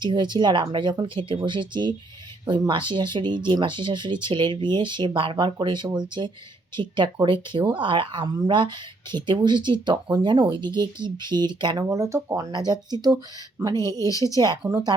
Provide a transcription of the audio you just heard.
হয়েছিল। আর আমরা যখন খেতে বসেছি, ওই মাসি শাশুড়ি, যে মাসি শাশুড়ি ছেলের বিয়ে, সে বারবার করে এসে বলছে ঠিকঠাক করে খেও। আর আমরা খেতে বসেছি তখন যেন ওইদিকে কি ভিড়, কেন বলো তো? কন্যাযাত্রী তো মানে এসেছে এখনও।